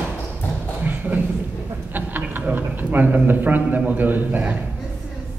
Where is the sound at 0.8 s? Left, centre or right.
Right.